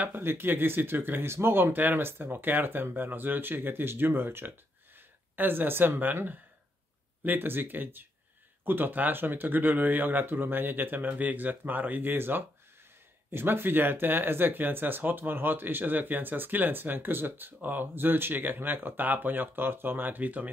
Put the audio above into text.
Táplálékkiegészítőkre, hisz magam termesztem a kertemben a zöldséget és gyümölcsöt. Ezzel szemben létezik egy kutatás, amit a Gödöllői Agrártudományi Egyetemen végzett Márai Géza, és megfigyelte 1966 és 1990 között a zöldségeknek a tápanyagtartalmát, vitamin.